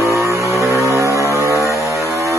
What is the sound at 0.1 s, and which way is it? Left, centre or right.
Vehicle, right.